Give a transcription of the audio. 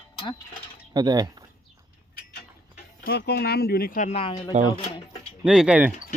ฮะ แล้วแต่ เพราะกล้องน้ำมันอยู่ในคันนาไงเราจะเอาตรงไหน นี่ใกล้นี่